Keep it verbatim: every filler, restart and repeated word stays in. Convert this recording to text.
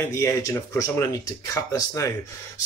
The edge, and of course I'm going to need to cut this now.